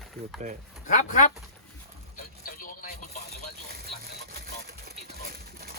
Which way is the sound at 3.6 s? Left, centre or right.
Right.